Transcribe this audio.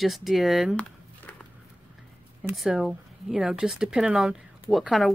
Just did. And so, you know, just depending on what kind of